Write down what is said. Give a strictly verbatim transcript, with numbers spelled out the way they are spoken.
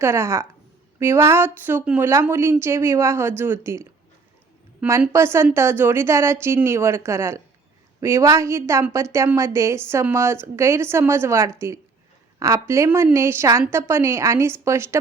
राहा. विवाहोत्सुक मुलामुलींचे विवाह जुळतील. मनपसंत जोडीदाराची निवड कराल. विवाहित दाम्पत्यामध्ये समज गैरसमज वाढतील. आपले म्हणणे शांतपणे आणि स्पष्ट.